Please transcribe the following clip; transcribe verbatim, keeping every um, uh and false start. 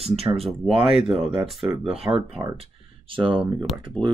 In terms of why, though, that's the, the hard part. So let me go back to blue.